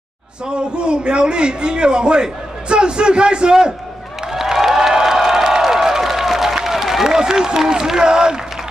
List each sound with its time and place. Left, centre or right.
0.7 s a man's voice: right
4.3 s a sound: centre
7.2 s speech: right